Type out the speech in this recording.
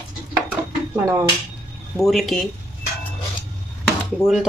మనం బూరెలతో.